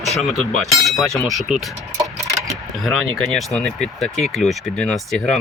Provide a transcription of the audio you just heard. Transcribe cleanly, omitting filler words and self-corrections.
Що ми тут бачимо? Ми бачимо, що тут грані, звісно, не під такий ключ, під 12 гран.